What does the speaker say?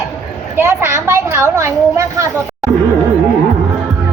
เจอสามใบเถาหน่อยงูแม่งฆ่าตัว